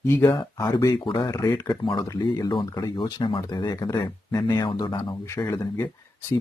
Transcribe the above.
ಈಗ RBI ಕೂಡ rate cut ಮಾಡೋದ್ರಲ್ಲಿ ಎಲ್ಲೋ ಒಂದ್ ಕಡೆ ಯೋಚನೆ ಮಾಡ್ತಾ ಇದೆ. ಯಾಕಂದ್ರೆ ನಿನ್ನೆಯ ಒಂದು ನಾನು ವಿಷಯ ಹೇಳಿದೆ ನಿಮಗೆ.